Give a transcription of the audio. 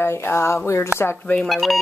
We were just activating my radio.